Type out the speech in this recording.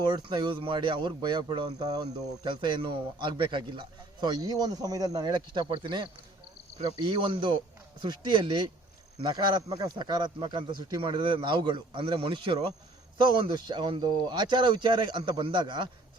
ವರ್ಡ್ಸ್ನ use ಮಾಡಿ ಅವ್ರಿಗೆ ಭಯ ಪಡುವಂಥ ಒಂದು ಕೆಲಸ ಏನು ಆಗಬೇಕಾಗಿಲ್ಲ. ಸೊ ಈ ಒಂದು ಸಮಯದಲ್ಲಿ ನಾನು ಹೇಳಕ್ಕೆ ಇಷ್ಟಪಡ್ತೀನಿ, ಈ ಒಂದು ಸೃಷ್ಟಿಯಲ್ಲಿ ನಕಾರಾತ್ಮಕ ಸಕಾರಾತ್ಮಕ ಅಂತ ಸೃಷ್ಟಿ ಮಾಡಿದ್ರೆ ನಾವುಗಳು, ಅಂದರೆ ಮನುಷ್ಯರು. ಸೊ ಒಂದು ಆಚಾರ ವಿಚಾರ ಅಂತ ಬಂದಾಗ.